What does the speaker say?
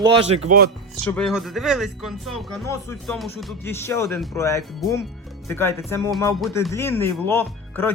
Ложик, вот, щоб ви його додивились, концовка, но суть в тому, що тут є ще один проект, бум. Чекайте, це мав бути длинний влог. Коротше,